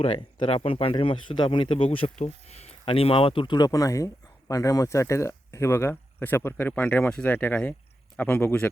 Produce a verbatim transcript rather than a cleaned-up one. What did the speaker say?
आहे. तर आपण पांढरी माशीसुद्धा आपण इथं बघू शकतो आणि मावा तुडतुडा पण आहे. पांढऱ्या माशीचा अटॅक हे बघा, कशा प्रकारे पांढऱ्या माशीचा अटॅक आहे आपण बघू शकतो.